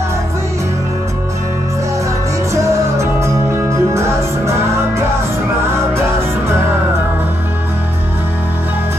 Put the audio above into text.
Fie, slet nicio. Lasă-mă, lasă-mă, lasă-mă.